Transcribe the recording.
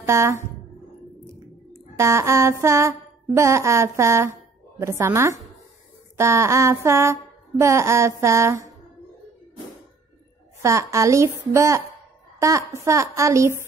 Ta. Ta'atha ba'atha. Bersama ta'atha ba'atha. Sa alif ba ta sa alif.